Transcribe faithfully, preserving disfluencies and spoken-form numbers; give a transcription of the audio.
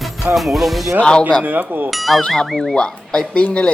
ถ้าเอาหมูลงเยอะๆ เอาแบบ กินเนื้อกู เอาชาบูอ่ะ ไปปิ้งได้เลย